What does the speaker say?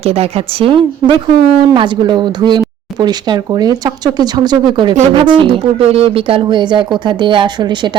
দেখাচ্ছি। দেখুন মাছগুলো ধুয়ে পরিষ্কার করে চকচকে ঝকঝকে করে এভাবেই দুপুর পেরিয়ে বিকাল হয়ে যায় কোথা দিয়ে আসলে সেটা।